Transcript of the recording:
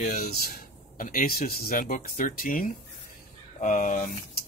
Is an Asus ZenBook 13.